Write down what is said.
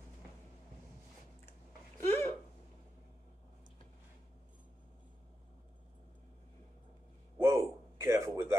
Whoa, careful with that.